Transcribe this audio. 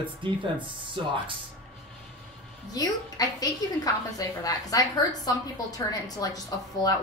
Its defense sucks. I think you can compensate for that, because I've heard some people turn it into like just a full-out